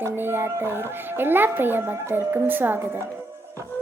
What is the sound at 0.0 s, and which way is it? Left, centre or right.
Speech, right.